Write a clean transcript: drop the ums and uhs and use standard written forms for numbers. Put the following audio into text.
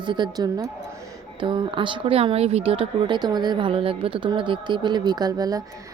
মিউজিকের জন্য। তো আশা করি আমার এই ভিডিওটা পুরোটাই তোমাদের ভালো লাগবে। তো তোমরা দেখতেই পেলে বিকালবেলা।